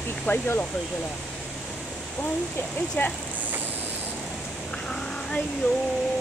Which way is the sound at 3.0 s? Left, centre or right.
Left.